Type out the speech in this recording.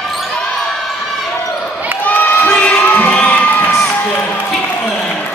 3-point basket, Caitlin.